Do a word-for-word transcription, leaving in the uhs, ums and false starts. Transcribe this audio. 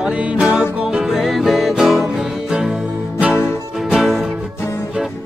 No comprende.